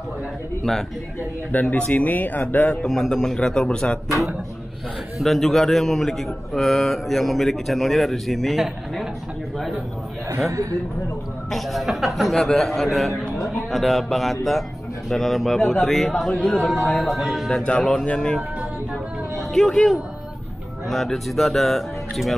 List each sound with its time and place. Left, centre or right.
1.5 s speech: left
2.7 s a man's voice: centre
5.2 s a man's voice: centre
10.5 s speech: right
11.5 s a man's voice: centre
17.5 s a man's voice: centre
19.5 s a man's voice: centre